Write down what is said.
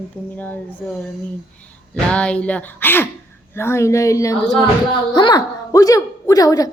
মিনাজ জালিমিন। লা ইলাহা, লা ইলাহা ইল্লা আনতা সুবহানাকা। মামা, ওই যে ওটা ওটা।